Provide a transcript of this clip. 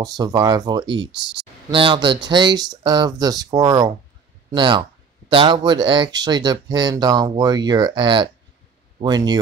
Survival Eatz. Now, the taste of the squirrel. Now, that would actually depend on where you're at when you